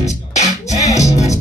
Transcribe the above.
Hey.